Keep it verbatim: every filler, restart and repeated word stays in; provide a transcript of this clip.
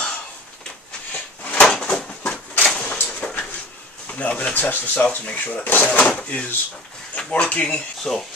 Now I'm gonna test this out to make sure that the sound is working. So.